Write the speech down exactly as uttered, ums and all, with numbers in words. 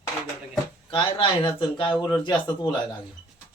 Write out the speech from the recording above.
काय राहिनाच आणि काय उलट जास्तच बोलायला लागलं.